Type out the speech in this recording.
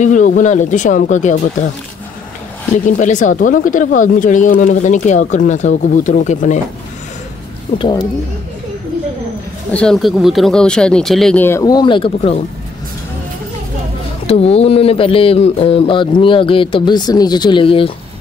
भी लोग बना लेते शाम का, क्या पता। लेकिन पहले साथ वालों की तरफ आदमी चढ़ गए, उन्होंने पता नहीं क्या करना था, वो कबूतरों के अपने उतार दिया। अच्छा, उनके कबूतरों का वो शायद नीचे ले गए हैं, वो मलाइका पकड़ाओ। तो वो उन्होंने पहले आदमी आ गए तब से नीचे चले गए।